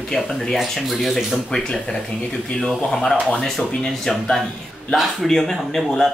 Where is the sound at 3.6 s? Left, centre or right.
Left.